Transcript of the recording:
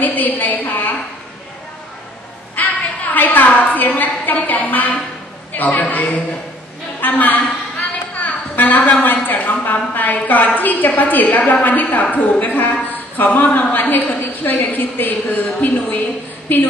นี่ธีมอะไรคะ ใครตอบเสียงและจำแจงมา ตอบกันเอง เอามา มาเลยค่ะ มารับรางวัลจากน้องปั๊มไป ก่อนที่จะประจิตรับรางวัลที่ตอบถูกนะคะ ขอมอบรางวัลให้คนที่ช่วยกันคิดธีมคือพี่นุ้ยพี่นุ้ย